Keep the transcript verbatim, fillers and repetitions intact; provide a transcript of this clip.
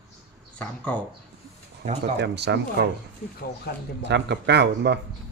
สามเก้า ของพ่อแต้มสามเก้า ที่เขาคันจะบอก สามกับเก้าเห็นบ่